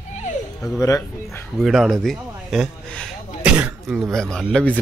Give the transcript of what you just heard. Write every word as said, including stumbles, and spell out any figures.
ഇവരെ വീടാണിത്. ഏ നല്ല ബിസിനസ്.